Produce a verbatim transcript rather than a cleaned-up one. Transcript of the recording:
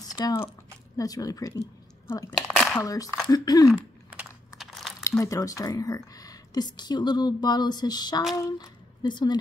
Out. That's really pretty. I like that. The colors. My throat's starting to hurt. This cute little bottle says shine. This one that